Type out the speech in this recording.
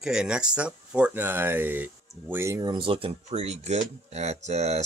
Okay, next up, Fortnite. Waiting room's looking pretty good at